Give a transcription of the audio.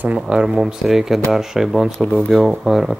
Ar mums reikia dar šaibonsų daugiau, ar.